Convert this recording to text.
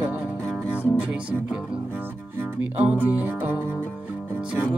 Cars and chasing girls, we owned it all until.